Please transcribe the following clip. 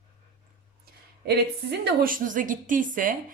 Evet, sizin de hoşunuza gittiyse